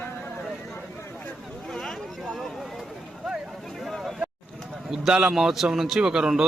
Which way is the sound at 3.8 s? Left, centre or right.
Centre.